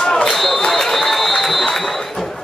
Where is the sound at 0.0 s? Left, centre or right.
Centre.